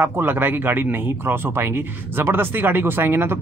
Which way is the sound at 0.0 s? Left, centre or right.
Right.